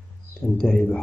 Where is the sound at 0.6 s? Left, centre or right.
Centre.